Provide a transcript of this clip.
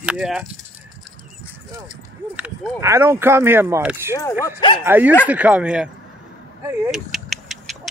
Yeah. Yeah, beautiful dog. I don't come here much. Yeah, that's why. I used to come here. Hey, Ace.